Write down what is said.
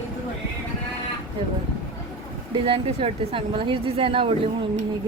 हे बघ, डिझाईन कशी वाटते सांग मला. हीच डिझाईन आवडली म्हणून मी हे.